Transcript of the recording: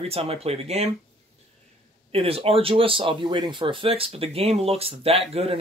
Every time I play the game. It is arduous. I'll be waiting for a fix, but the game looks that good and